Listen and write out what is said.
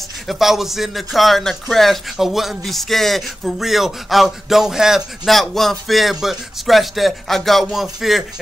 If I was in the car and I crashed, I wouldn't be scared. For real, I don't have not one fear, but scratch that, I got one fear.